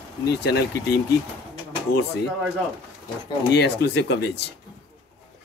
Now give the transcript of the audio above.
News channel की team की ओर से ये एक्सक्लूसिव कवरेज।